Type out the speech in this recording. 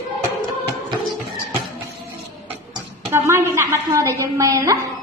តមកយើងដាក់ butter ដែលយើងមេលណា។